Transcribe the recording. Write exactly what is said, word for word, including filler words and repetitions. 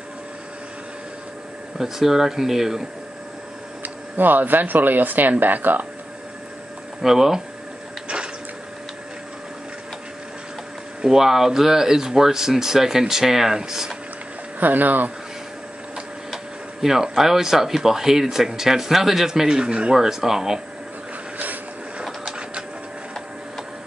Let's see what I can do. Well, eventually you'll stand back up. I will? Wow, that is worse than Second Chance. I know. You know, I always thought people hated Second Chance. Now they just made it even worse. Oh.